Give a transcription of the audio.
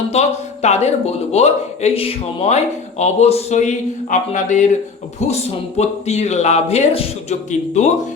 তাদের বলবো এই সময় অবশ্যই আপনাদের ভূ সম্পত্তির লাভের সুযোগ কিন্তু।